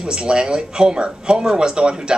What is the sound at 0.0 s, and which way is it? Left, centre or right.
Speech, right.